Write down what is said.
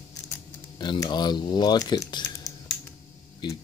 And I like it.